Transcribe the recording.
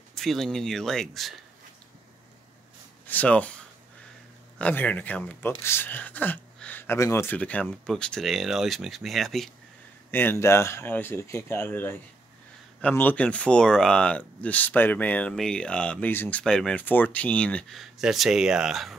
Feeling in your legs. So, I'm here in the comic books. I've been going through the comic books today. It always makes me happy. And I always get a kick out of it. I'm looking for this Spider-Man, Amazing Spider-Man 14. That's a